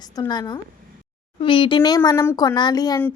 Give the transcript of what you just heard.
చేస్తున్నాను. వీటినే మనం కొనాలి అంటే.